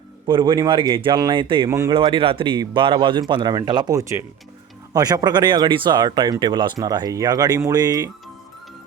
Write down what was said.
परभणी मार्गे जालना येथे मंगळवारी रात्री 12 वाजून 15 मिनिटाला पोहोचेल. अशा प्रकारे या गाडीचा टाईम टेबल असणार आहे. या गाडीमुळे.